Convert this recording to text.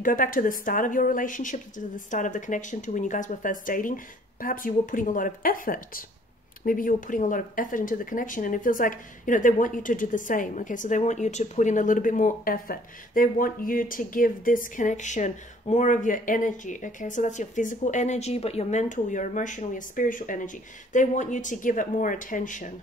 Go back to the start of your relationship, to the start of the connection, to when you guys were first dating. Perhaps you were putting a lot of effort. Maybe you were putting a lot of effort into the connection, and it feels like, you know, they want you to do the same. Okay, so they want you to put in a little bit more effort. They want you to give this connection more of your energy. Okay, so that's your physical energy, but your mental, your emotional, your spiritual energy. They want you to give it more attention.